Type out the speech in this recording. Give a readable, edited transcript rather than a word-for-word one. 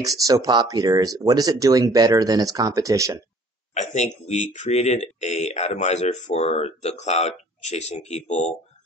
Makes it so popular? What is it doing better than its competition? I think we created a atomizer for the cloud chasing people.